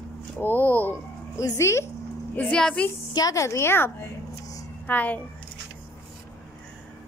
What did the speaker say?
ओ उजी, उजी आप ही क्या कर रही हैं आप? हाय।